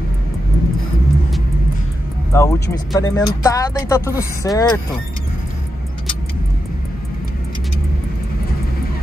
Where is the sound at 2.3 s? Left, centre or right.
Centre.